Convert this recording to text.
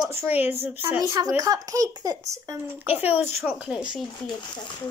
What's Ria's obsessed And we have a cupcake that's If it was chocolate, she'd be obsessed with.